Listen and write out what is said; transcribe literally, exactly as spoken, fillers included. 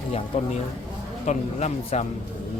อย่างต้นนี้ ต้นล่ำซำ